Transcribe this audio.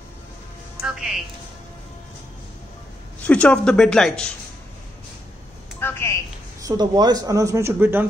Okay. Switch off the bed lights. Okay. So the voice announcement should be done.